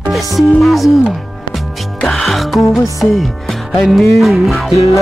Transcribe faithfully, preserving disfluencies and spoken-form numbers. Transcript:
Preciso ficar com você. I need to.